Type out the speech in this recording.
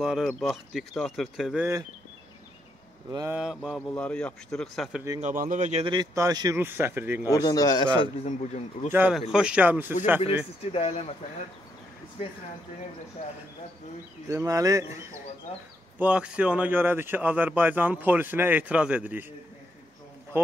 Bunları bax, Diktator TV və bax bunları yapışdırırıq səfirliyin qabağında və gedirik daşı Rus səfirliyin qarşısında. Oradan da əsas bizim bugün Rus səfirliyi. Gəlin, xoş gəlmisiniz səfirliyə. Bugün bilirsiniz ki, dəyərli həmvətənlər, İsveçrənin Cenevre şəhərində böyük bir Deməli, görüş olacaq. Bu aksiya ona görədir ki, Azərbaycanın polisinə etiraz edirik.